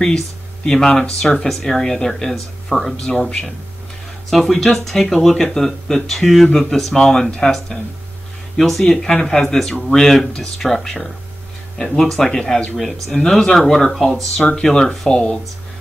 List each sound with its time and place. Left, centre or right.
0.7 s speech: centre
3.1 s speech: centre
4.3 s speech: centre
14.5 s speech: centre